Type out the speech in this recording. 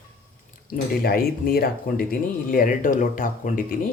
ನೋಡಿ, ಇಲ್ಲಿ 5 ನೀರು ಹಾಕ್ಕೊಂಡಿದ್ದೀನಿ, ಇಲ್ಲಿ 2 ಲೋಟ ಹಾಕ್ಕೊಂಡಿದ್ದೀನಿ.